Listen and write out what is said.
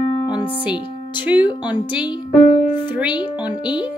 on C, 2 on D, 3 on E.